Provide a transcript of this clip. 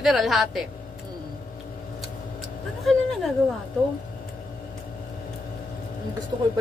Literal hati. Paano kailan nagagawa to? Gusto ko.